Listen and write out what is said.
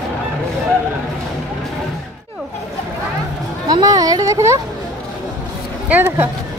ମାମା, ଏଇଠି ଦେଖିଦ, ଏଇଠି ଦେଖ।